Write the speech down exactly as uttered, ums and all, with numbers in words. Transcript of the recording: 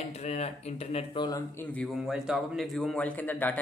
Internet problem in Vivo mobile. तो आप अपने वीवो मोबाइल के अंदर डाटा।